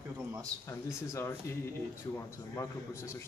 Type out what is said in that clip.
Yorulmaz. And this is our EEE212 microprocessor.